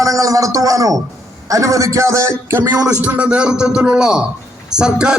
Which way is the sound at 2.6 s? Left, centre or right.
Right.